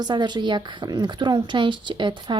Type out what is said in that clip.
Zależy, którą część twarzy.